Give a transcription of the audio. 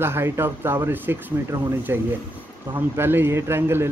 The height of tower is 6 metre होनी चाहिए। तो हम पहले ये ट्रायंगल ले।